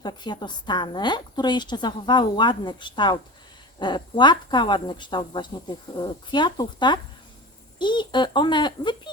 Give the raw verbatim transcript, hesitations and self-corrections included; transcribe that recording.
Kwiatostany, które jeszcze zachowały ładny kształt płatka, ładny kształt właśnie tych kwiatów, tak? I one wypiją.